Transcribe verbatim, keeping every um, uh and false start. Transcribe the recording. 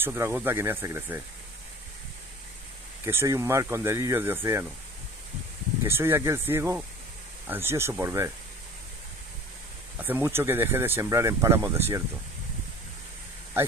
Otra gota que me hace crecer. Que soy un mar con delirios de océano. Que soy aquel ciego ansioso por ver. Hace mucho que dejé de sembrar en páramos desiertos. Hay